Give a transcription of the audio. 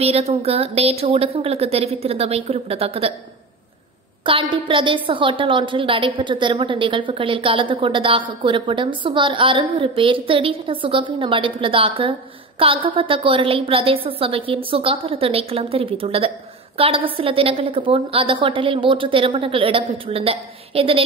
வீரதுங்க நேற்று ஊடகங்களுக்கு தெரிவித்திருந்தமை குறிப்பிடத்தக்கது. கண்டி பிரதேச ஹோட்டல் ஒன்றில் நடைபெற்ற திருமண நிகழ்வுகளில் கலந்து கொண்டதாக கூறப்படும் சுமார் 600 பேர் திடீரென சுகவீனம் அடைந்துள்ளதாக கங்கவத்த கோரளை பிரதேச சபையின் சுகாதார திணைக்களம் தெரிவித்துள்ளது. கடந்த சில தினங்களுக்கு முன் அந்த ஹோட்டலில் 3 திருமணங்கள் இடம்பெற்றுள்ளன. இந்த